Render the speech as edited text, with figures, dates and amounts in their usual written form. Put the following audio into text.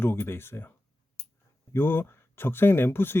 들어오게 돼 있어요. 요 적색 램프스.